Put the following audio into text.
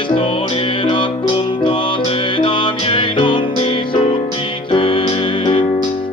Storie raccontate da miei nonni su di te.